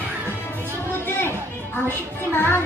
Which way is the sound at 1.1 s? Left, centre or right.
Left.